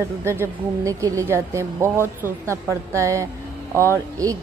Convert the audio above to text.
उधर जब घूमने के लिए जाते हैं बहुत सोचना पड़ता है और एक।